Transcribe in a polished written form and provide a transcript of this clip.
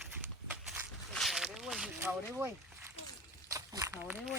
เขาได้เว้ยเขาได้เว้ย เขาได้เว้ย